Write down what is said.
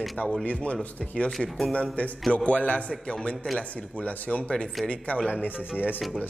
Metabolismo de los tejidos circundantes, lo cual hace que aumente la circulación periférica o la necesidad de circulación.